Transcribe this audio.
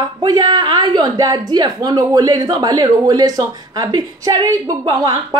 Bóyá á yọ̀ǹda díẹ̀ fún wọn owó ilé ní tí wọ́n bá lè rówó ilé san, àbí ṣe rí gbogbo àwọn à ń pa.